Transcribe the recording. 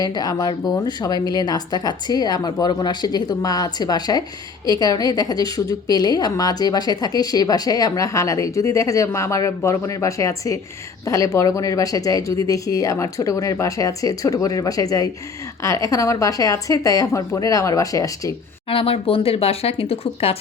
আমার বোন সবাই মিলে নাস্তা খাচ্ছি। আমার বড় বোন আসছে, যেহেতু মা আছে বাসায়, এই কারণে দেখা যায় সুযোগ পেলে মা যে বাসায় থাকে সেই বাসায় আমরা হানা দিই। যদি দেখা যায় মা আমার বড় বোনের বাসায় আছে, তাহলে বড় বোনের বাসায় যাই। যদি দেখি আমার ছোটো বোনের বাসায় আছে, ছোটো বোনের বাসায় যাই। আর এখন আমার বাসায় আছে, তাই আমার বোনের আমার বাসায় আসছি। আর আমার বোনদের বাসা কিন্তু খুব কাছে।